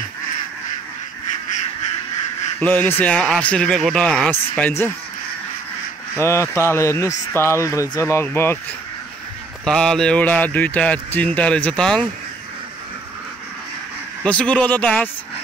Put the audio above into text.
ल हेर्नुहोस्, यहाँ 800 रुपियाँ गोटा हाँस पाइन्छ। ताल हेर्नुहोस्, ताल रहेछ लगभग। ताल एउटा दुईटा तिनवटा रहेछ ताल। ल सुकुर रोज त हाँस।